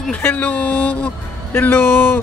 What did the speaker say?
Hello! Hello!